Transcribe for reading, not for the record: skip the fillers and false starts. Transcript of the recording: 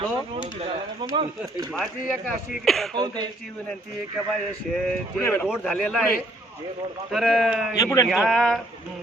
माझी एक अशी कळकळीची विनंती आहे की बा हे जे रोड झालेला आहे तर या.